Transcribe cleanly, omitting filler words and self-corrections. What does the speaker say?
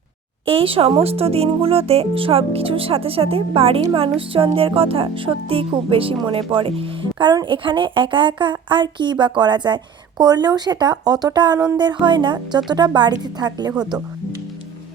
এই সমস্ত দিনগুলোতে সব কিছুর সাথে সাথে বাড়ির মানুষজনদের কথা সত্যিই খুব বেশি মনে পড়ে, কারণ এখানে একা একা আর কী বা করা যায়, করলেও সেটা অতটা আনন্দের হয় না যতটা বাড়িতে থাকলে হতো।